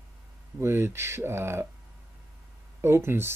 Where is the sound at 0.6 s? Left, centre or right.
Right.